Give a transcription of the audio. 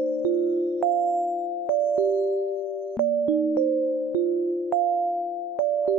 (no speech)